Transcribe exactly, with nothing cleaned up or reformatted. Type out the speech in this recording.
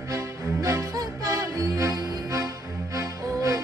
Notre Paris. Oh.